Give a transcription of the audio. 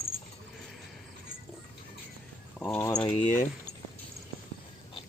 और ये।